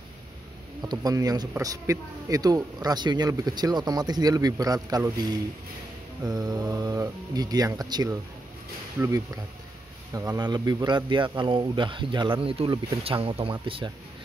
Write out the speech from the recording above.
Ataupun yang super speed itu rasionya lebih kecil, otomatis dia lebih berat kalau di gigi yang kecil lebih berat. Nah, karena lebih berat dia kalau udah jalan itu lebih kencang otomatis ya.